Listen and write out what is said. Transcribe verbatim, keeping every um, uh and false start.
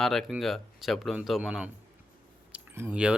ఆ రకంగా చెప్పడంతో మనం ఎవరు.